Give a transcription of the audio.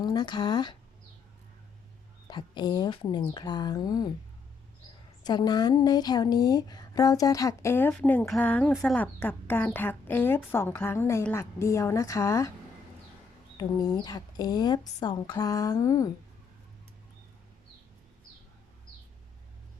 นะคะ ถัก F 1 ครั้ง จากนั้นในแถวนี้เราจะถัก F 1 ครั้งสลับกับการถัก F 2 ครั้งในหลักเดียวนะคะ ตรงนี้ถัก F 2 ครั้ง